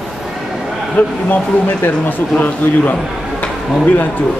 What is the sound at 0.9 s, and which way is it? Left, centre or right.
A man's voice, left.